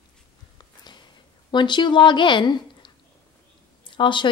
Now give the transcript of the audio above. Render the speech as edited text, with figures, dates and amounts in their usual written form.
Once you log in, I'll show